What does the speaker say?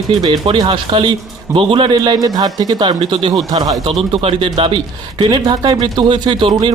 ফিরবে। এরপরই হাঁসখালি বগুলা রেল লাইনের ধার থেকে তার মৃতদেহ উদ্ধার হয়। তদন্তকারীদের দাবি, ট্রেনের ধাক্কায় মৃত্যু হয়েছে ওই তরুণীর।